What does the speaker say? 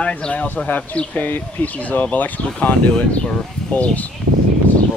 And I also have two pieces of electrical conduit for poles. Some